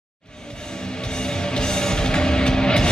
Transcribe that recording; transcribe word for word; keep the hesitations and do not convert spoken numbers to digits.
(no speech)